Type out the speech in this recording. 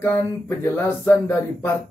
Penjelasan dari